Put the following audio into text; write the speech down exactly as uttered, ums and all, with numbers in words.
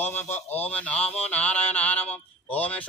ওম ওম নমো নারায়ণায় নমঃ। ওম।